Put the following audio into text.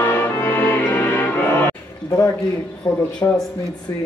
Dragi hodočasnici.